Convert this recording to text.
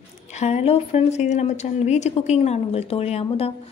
Hello friends, இது நம்ம channel VG cooking. நான் உங்கள் தோழி அமுதா.